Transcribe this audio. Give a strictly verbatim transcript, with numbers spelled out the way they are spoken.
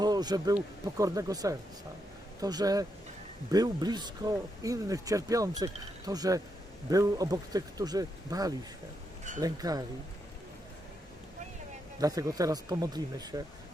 Że był pokornego serca, to, że był blisko innych cierpiących, to, że był obok tych, którzy bali się, lękali. Dlatego teraz pomodlimy się.